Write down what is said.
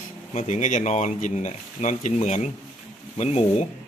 มาถึงก็จะนอนกินน่ะนอนกินเหมือนหมู